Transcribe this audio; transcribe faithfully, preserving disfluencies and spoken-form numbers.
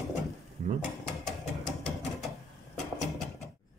Ne?